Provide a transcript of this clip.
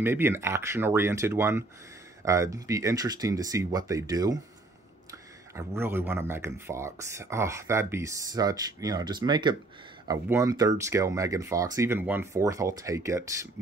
Maybe an action-oriented one. It'd be interesting to see what they do. I really want a Megan Fox. Oh, that'd be such, you know, just make it a 1/3 scale Megan Fox, even 1/4, I'll take it.